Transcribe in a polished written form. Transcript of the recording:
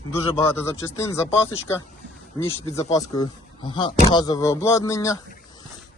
Дуже багато запчастин, запасочка. В ніші під запаскою газове обладнання.